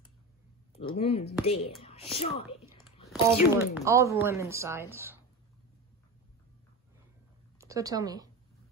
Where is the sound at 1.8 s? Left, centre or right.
Centre.